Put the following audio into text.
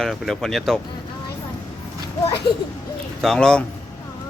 เดี๋ยวฝนจะตก เอาไว้ก่อนโอ้ย สองลง สอง